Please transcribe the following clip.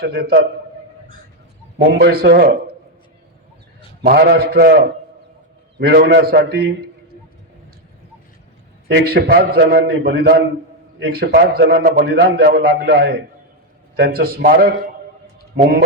देतात. मुंबईसह महाराष्ट्र मिळवण्यासाठी 105 जणांना बलिदान द्यावं लागलं आहे. त्यांचं स्मारक मुंबई.